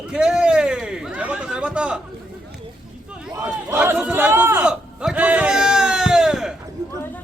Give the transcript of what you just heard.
오케이. 잘 봤다, 잘 봤다. 나이스 토스, 나이스 토스, 나이스 토스.